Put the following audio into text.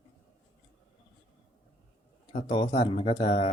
ถ้าโต๊ะสั่นมันก็จะ